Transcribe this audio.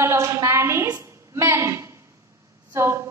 Of man is men. So